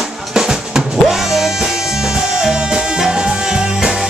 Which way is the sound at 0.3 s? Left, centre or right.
Centre.